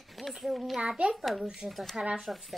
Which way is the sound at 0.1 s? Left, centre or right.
Centre.